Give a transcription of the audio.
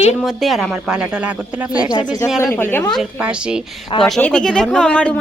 মধ্যে। আর আমার পার্লারটা Agartala fire service নিয়ে ফলের অফিসের পাশেই। তো অসংখ্য এদিকে দেখো আমার।